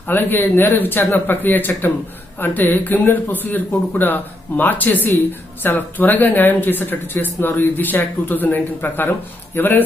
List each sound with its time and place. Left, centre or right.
0.1 s speech: left